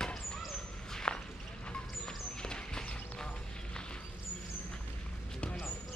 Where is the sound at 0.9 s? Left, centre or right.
Centre.